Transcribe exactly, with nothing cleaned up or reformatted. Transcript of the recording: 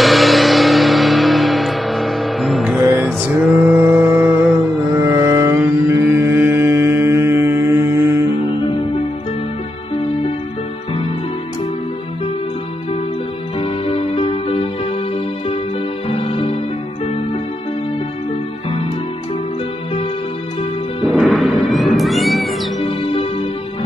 Gacchami.